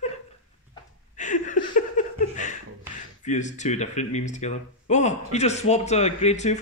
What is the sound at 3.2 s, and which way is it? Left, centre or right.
Speech, centre.